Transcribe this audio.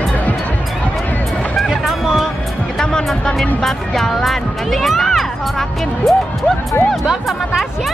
Kita mau nontonin Babs jalan. Nanti kita akan sorakin. Babs sama Tasya.